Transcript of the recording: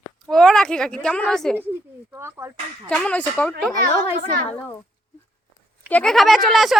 ও রাখি কাকি, কেমন হয়েছে? কেমন হয়েছে কও তো? ভালো হয়েছে, ভালো। কে কে খাবে চলে আসো।